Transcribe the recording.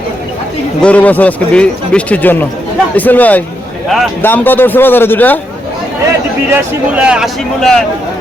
গরু বছর আজকে বৃষ্টির জন্য। ইসমাইল ভাই, দাম কত উঠছে বাজারে দুটা? 82 মূলা, 80 মূলা।